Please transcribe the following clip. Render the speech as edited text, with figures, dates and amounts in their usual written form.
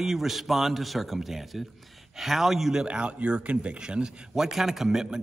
You respond to circumstances, how you live out your convictions, what kind of commitment.